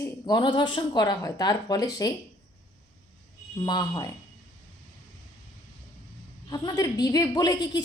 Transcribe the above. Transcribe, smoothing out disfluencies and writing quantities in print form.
গণধর্ষণ করা হয়, তার ফলে সে মা হয়। আপনাদের বিবেক বলে কি?